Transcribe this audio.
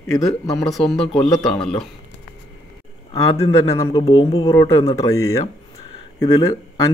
ഇത് നമ്മുടെ സ്വന്തം കൊല്ലത്താണല്ലോ. ആദ്യം തന്നെ നമുക്ക് ബോംബ് പൊറോട്ട ഒന്ന് ട്രൈ ചെയ്യാം. ഇതിൽ